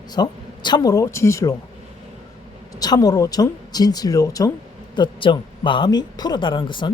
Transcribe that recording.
그래서 참으로 진실로, 참으로 정, 진실로 정, 뜻정, 마음이 푸르다라는 것은.